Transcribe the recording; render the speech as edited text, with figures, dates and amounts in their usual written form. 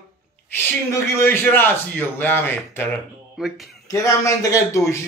5 kg 'e cerasielle 'a mettere. Ma che? Chiaramente che è doce.